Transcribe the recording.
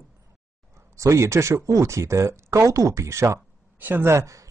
所以这是物体的高度比上。现在。